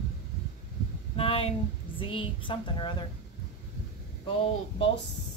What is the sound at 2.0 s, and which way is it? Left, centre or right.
Speech, left.